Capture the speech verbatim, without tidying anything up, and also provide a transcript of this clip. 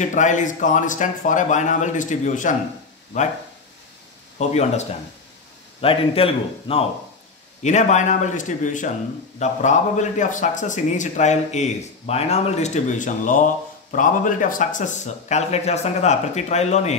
Trial is constant for a binomial distribution, right? Hope you understand, right? In Telugu now, in a binomial distribution, the probability of success in each trial is, binomial distribution లో probability of success calculate చేస్తాం కదా ప్రతి ట్రయల్లోని.